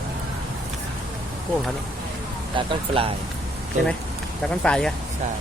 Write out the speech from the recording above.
คู่ของเขาเนี่ย Dragonfly ใช่ไหม Dragonfly ใช่ไหม ใช่